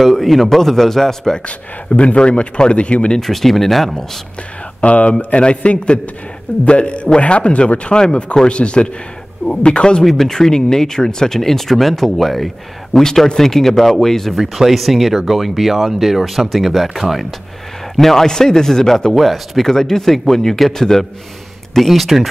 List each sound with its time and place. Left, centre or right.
0.0 s speech: centre
1.4 s speech: left
3.2 s speech: centre
4.8 s speech: left
10.0 s speech: centre
14.4 s speech: centre
19.1 s speech: centre
19.7 s speech: centre